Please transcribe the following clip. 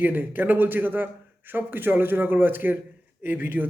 কেন বলছি কথা, সব কিছু আলোচনা করবো আজকের এই ভিডিও।